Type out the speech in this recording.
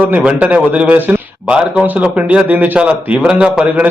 ని వెంటనే వదిలివేసింది. Bar council of India దీన్ని చాలా తీవ్రంగా.